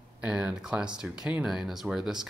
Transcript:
And class 2 canine is where this